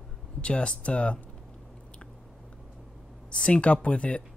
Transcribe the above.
Just sync up with it.